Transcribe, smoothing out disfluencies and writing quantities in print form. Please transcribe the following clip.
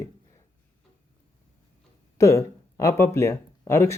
तर आपापल्या आरक्षण.